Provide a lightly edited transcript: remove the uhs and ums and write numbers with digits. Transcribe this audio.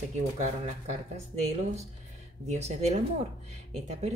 Se equivocaron las cartas de los dioses del amor. Esta